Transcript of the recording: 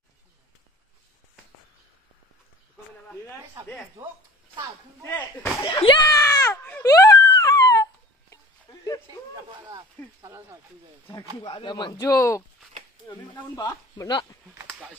Ya! Woo! Ya, man·jok. Man·a.